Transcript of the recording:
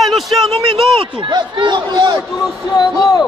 Luciano, um minuto! Um minuto, Luciano!